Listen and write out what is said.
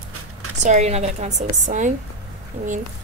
Sorry, you're not gonna cancel the sign. I mean.